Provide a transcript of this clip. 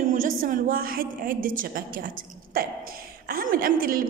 المجسم الواحد عدة شبكات. طيب أهم الأمثلة اللي.